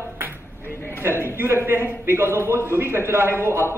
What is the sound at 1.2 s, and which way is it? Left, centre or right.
A man's voice, right.